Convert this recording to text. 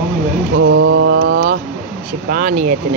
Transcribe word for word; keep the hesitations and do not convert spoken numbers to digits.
Oh, şifa niyetine.